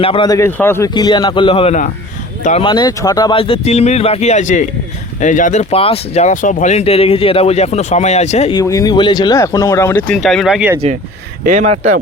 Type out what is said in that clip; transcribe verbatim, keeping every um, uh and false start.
আপনাদেরকে সরাসরি ক্লিয়ার না করলে হবে না। তার মানে ছটা বাজতে তিন মিনিট বাকি আছে। এই যাদের পাস, যারা সব ভলেন্টিয়ার রেখেছে, এরা বলছে এখনও সময় আছে। ই- ইনি বলেছিল এখনও মোটামুটি তিন চার মিনিট বাকি আছে। এম একটা।